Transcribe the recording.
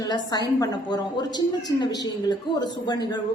Sign பண்ண போறோம், ஒரு சின்ன சின்ன விஷயங்களுக்கு ஒரு சுப நிகழ்வு.